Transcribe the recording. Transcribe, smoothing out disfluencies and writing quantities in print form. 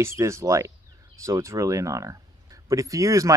This light. So it's really an honor. But if you use my